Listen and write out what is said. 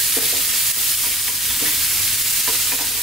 (no speech)